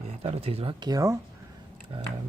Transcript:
예, 따로 드리도록 할게요.